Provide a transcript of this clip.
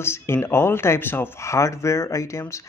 In all types of hardware items.